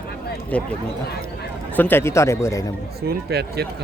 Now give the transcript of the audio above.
เล็บอย่างนี้อ่ะสนใจติดต่อได้เบอร์ใดนะ 087